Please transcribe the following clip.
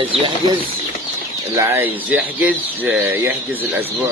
يحجز، اللي عايز يحجز يحجز الأسبوع.